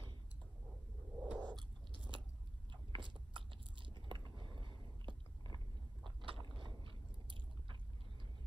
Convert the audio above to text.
(no speech)